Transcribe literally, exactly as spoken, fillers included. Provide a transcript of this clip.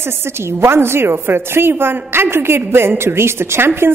City one zero for a three one aggregate win to reach the Champions